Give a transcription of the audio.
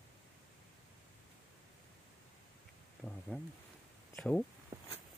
Sådan. To.